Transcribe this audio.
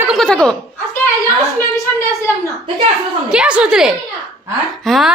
এরকম কথা কো। আজকে আমি সামনে আসলাম না। কে আসলো রে? হ্যাঁ।